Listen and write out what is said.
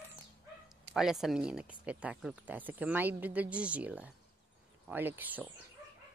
Olha essa menina, que espetáculo que tá. Essa aqui é uma híbrida de Gila. Olha que show.